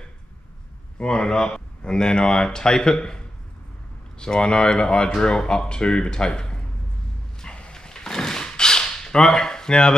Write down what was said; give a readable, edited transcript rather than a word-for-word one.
Line it up, and then I tape it so I know that I drill up to the tape. Right, now